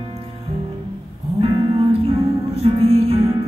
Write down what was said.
Olhos.